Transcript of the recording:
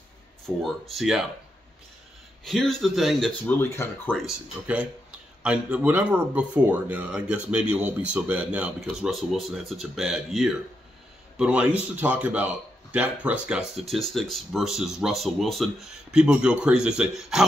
for Seattle. Here's the thing that's really kind of crazy, okay? Whenever before, now I guess maybe it won't be so bad now because Russell Wilson had such a bad year. But when I used to talk about Dak Prescott statistics versus Russell Wilson, people go crazy and say, how